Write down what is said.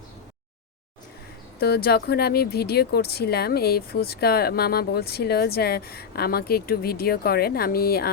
তো যখন আমি ভিডিও করছিলাম, এই ফুচকা মামা বলছিল যে আমাকে একটু ভিডিও করেন, আমি।